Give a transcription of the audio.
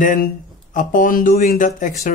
Then upon doing that exercise,